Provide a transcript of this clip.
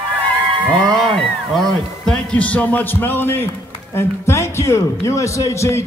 All right, all right. Thank you so much, Melanie. And thank you, USAG.